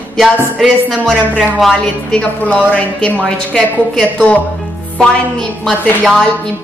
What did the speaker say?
Jaz res ne morem prehvaliti tega pulovra in te majčke, koliko je to fajni material in